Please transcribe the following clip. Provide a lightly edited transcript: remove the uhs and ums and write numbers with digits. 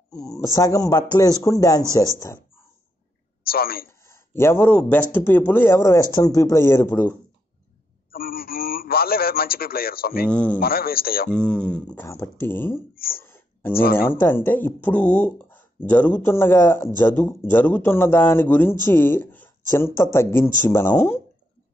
సగం బట్టలు వేసుకుని డ్యాన్స్ చేస్తారు. స్వామి. ఎవరు బెస్ట్ పీపుల్, ఎవరు వెస్ట్రన్ పీపుల్ అయ్యారు ఇప్పుడు? వాళ్ళే మంచి పీపుల్ అయ్యారు స్వామి, మనమే వేస్ట్ అయ్యాం. కాబట్టి నేనేమంటా అంటే ఇప్పుడు జరుగుతున్న దాని గురించి చింత తగ్గించి మనం.